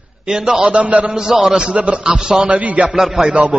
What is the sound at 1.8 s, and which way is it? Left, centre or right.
Speech, right.